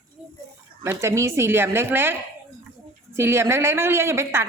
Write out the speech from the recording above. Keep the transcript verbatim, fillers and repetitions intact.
มันจะมีสี่เหลี่ยมเล็กๆ สี่เหลี่ยมเล็กๆ นักเรียนอย่าไปตัด